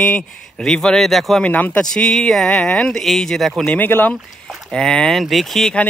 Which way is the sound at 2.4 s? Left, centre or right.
Left.